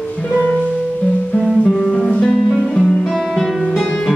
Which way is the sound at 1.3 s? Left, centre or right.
Centre.